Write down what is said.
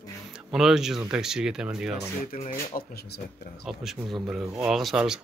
Buni necha so'm taksichiga ketaman degan odamlar? Taksiga 60 ming so'm beramiz. 60 ming so'm bir. Og'i sarisi.